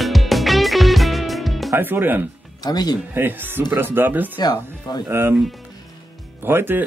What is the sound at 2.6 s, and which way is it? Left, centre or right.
Speech, left.